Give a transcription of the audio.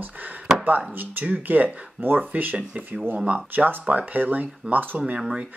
But you do get more efficient if you warm up just by pedaling, muscle memory.